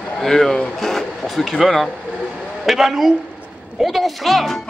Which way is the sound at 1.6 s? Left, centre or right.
Centre.